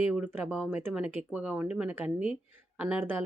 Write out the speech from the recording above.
దేవుడి ప్రభావం అయితే మనకు ఎక్కువగా ఉండి మనకు అన్ని అనర్థాలు.